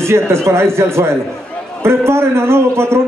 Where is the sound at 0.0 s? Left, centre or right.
Right.